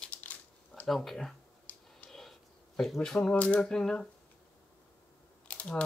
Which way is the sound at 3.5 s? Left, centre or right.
Centre.